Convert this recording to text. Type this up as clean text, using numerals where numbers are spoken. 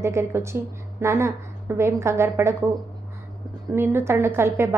దగ్గరికి వచ్చి, నాన్న నువ్వేం కంగారు పడకు, నిన్ను తనను కలిపే.